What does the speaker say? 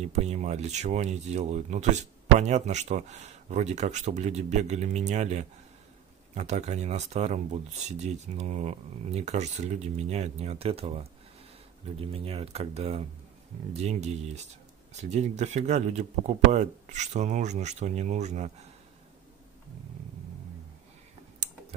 Не понимаю, для чего они делают. Ну, то есть понятно, что вроде как, чтобы люди бегали, меняли, а так они на старом будут сидеть. Но мне кажется, люди меняют не от этого. Люди меняют, когда деньги есть. Если денег дофига, люди покупают, что нужно, что не нужно.